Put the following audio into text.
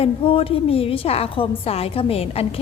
เป็นผู้ที่มีวิชาอาคมสายเขมรอัน